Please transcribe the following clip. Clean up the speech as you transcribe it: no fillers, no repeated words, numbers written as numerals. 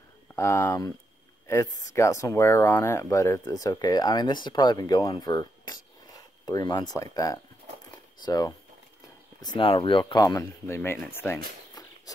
It's got some wear on it, but it's okay. I mean, this has probably been going for 3 months like that. So it's not a real commonly maintenance thing.